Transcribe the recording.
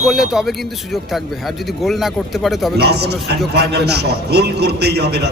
করলে তবে কিন্তু সুযোগ থাকবে, আর যদি গোল না করতে পারে তবে কিন্তু কোনো সুযোগ থাকবে না। গোল করতেই হবে।